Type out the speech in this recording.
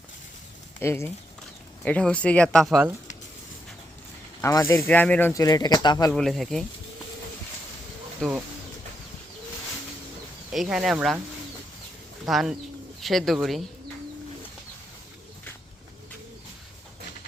এই যে এটা হচ্ছে গিয়া তাফাল। আমাদের গ্রামের অঞ্চলে এটাকে তাফাল বলে থাকি। তো এইখানে আমরা ধান সেদ্ধ করি।